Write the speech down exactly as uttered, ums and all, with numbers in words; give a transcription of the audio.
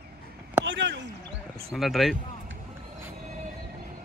நல்ல டிரைவ்.